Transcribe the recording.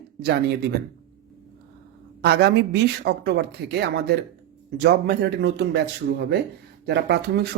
জানিয়ে দিবেন। আগামী 20 অক্টোবর থেকে আমাদের জব ম্যাথের একটি নতুন ব্যাচ শুরু হবে। যারা প্রাথমিক।